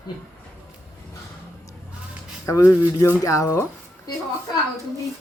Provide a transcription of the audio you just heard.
આ બધું વિડીયો કે આવો. તે હોકા આવતું.